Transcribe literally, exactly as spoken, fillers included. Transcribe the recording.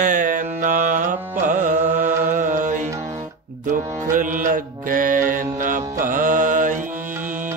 ना पाई, दुख लगे ना पाई।